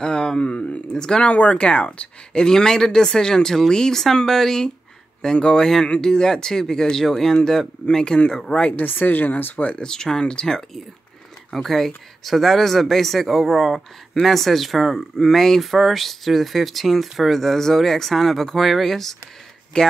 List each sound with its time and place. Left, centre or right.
0.0 s speech: centre
8.7 s speech: left
9.8 s speech: centre